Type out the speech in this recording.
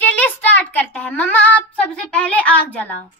चलिए स्टार्ट करते हैं। मम्मा आप सबसे पहले आग जलाओ।